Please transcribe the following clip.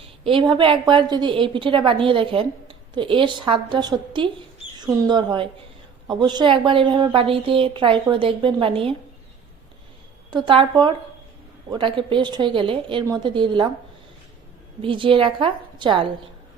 এইভাবে একবার যদি এই পিঠেটা বানিয়ে দেখেন তো এর স্বাদটা সত্যি সুন্দর হয়। অবশ্যই একবার এভাবে বাড়িতে ট্রাই করে দেখবেন বানিয়ে। তো তারপর ওটাকে পেস্ট হয়ে গেলে এর মধ্যে দিয়ে দিলাম ভিজিয়ে রাখা চাল।